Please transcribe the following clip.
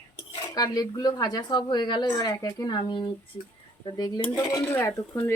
কাটলেটগুলো ভাজা সব হয়ে গেল, এবার একে একে নামিয়ে নিচ্ছি। তো দেখলেন তো বন্ধুরা, এতক্ষণ।